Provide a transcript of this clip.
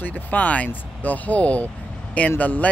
Defines the hole in the